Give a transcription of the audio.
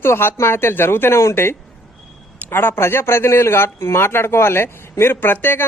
ఆత్మహత్యలు జరుగుతూనే ఉంటాయి. ఆడ ప్రజాప్రతినిధులు మాట్లాడుకోవాలి. మీరు ప్రత్యేకంగా.